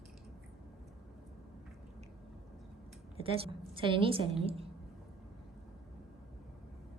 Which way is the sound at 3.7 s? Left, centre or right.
Centre.